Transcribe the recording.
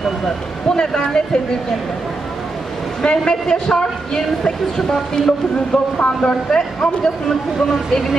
Bu nedenle tedirgindi. Mehmet Yaşar 28 Şubat 1994'te amcasının kızının evine